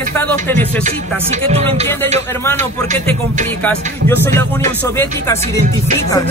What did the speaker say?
Estados te necesita, así que tú no entiendes yo, hermano, ¿por qué te complicas? Yo soy la Unión Soviética, se identifica.